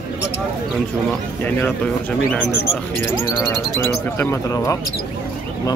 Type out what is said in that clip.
هانتوما يعني راه طيور جميلة عند الأخ، يعني راه طيور في قمة الروعة.